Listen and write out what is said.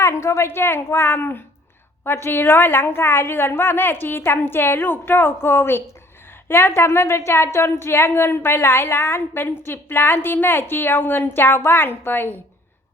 านเขาไปแจ้งความ ว่า400หลังคาเรือนว่าแม่ชีทำแชร์ลูกโซ่โควิด แล้วทำให้ประชาชนเสียเงินไปหลายล้านเป็น10 ล้านที่แม่ชีเอาเงินชาวบ้านไป